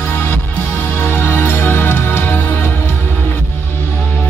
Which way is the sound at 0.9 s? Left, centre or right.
Left.